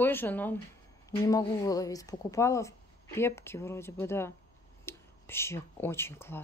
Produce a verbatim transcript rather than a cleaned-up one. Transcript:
Же, но не могу выловить. Покупала в Пепке вроде бы, да. Вообще очень классно.